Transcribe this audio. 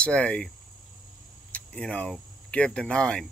Say, you know, give the 9.